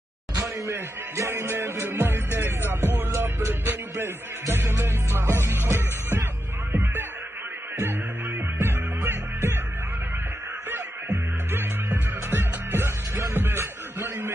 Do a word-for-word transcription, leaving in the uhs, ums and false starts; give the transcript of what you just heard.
Money man, money man, do the money dance. I pull up in a brand new Benz. Benjamins, my only twins. Money man, money man.